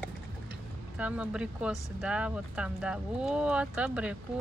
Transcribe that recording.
Там абрикосы, да, вот там, да. Вот абрикосы.